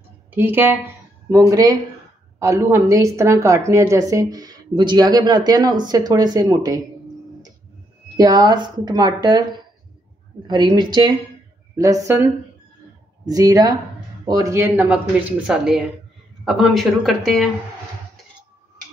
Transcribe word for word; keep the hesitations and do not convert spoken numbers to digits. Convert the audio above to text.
ठीक है। मोंगरे आलू हमने इस तरह काटने हैं जैसे भुजिया के बनाते हैं ना, उससे थोड़े से मोटे। प्याज, टमाटर, हरी मिर्चें, लहसुन, ज़ीरा और ये नमक मिर्च मसाले हैं। अब हम शुरू करते हैं।